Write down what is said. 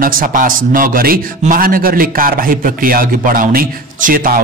नक्सा पास नगरे महानगरले कारबाही प्रक्रिया अघि बढाउने चेतावनी।